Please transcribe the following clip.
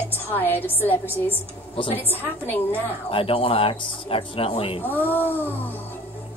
Tired of celebrities. Listen, but it's happening now. I don't want to accidentally. Oh.